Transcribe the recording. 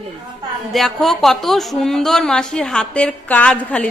দেখো কত সুন্দর মাসির হাতের কাজ খালি।